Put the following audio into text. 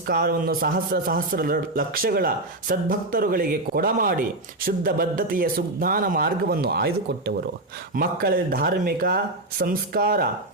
ಸಂಸ್ಕಾರವನ್ನು ಸಹಸ್ರ ಸಹಸ್ರ ಲಕ್ಷಗಳ ಸದ್ಭಕ್ತರುಗಳಿಗೆ ಕೊಡಮಾಡಿ ಶುದ್ಧ ಬದ್ಧತೆಯ ಸುಜ್ಞಾನ ಮಾರ್ಗವನ್ನು ಆಯ್ದುಕೊಟ್ಟವರು. ಮಕ್ಕಳ ಧಾರ್ಮಿಕ ಸಂಸ್ಕಾರ.